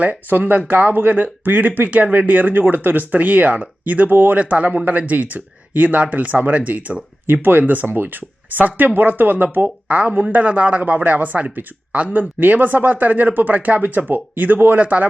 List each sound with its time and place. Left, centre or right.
0.3 s speech: right
4.4 s speech: right
6.3 s speech: right
6.6 s speech: right
7.9 s speech: right
8.5 s speech: right
9.9 s speech: right
12.4 s speech: right
14.8 s speech: right